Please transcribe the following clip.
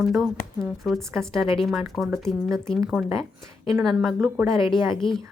Fruits custard ready ಮಾಡಿಕೊಂಡು ತಿನ್ಕೊಂಡೆ. ಇನ್ನು ನನ್ನ ಮಗಳು ಕೂಡ ರೆಡಿಯಾಗಿ.